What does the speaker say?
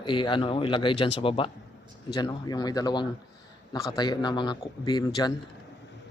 Ano, ilagay dyan sa baba. Diyan oh, yung may dalawang nakatayo na mga beam dyan.